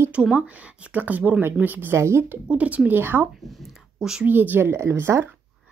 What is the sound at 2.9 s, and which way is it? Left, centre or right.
Speech, right.